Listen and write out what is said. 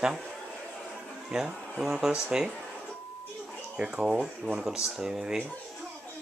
No? Yeah? You want to go to sleep? You're cold? You want to go to sleep, maybe?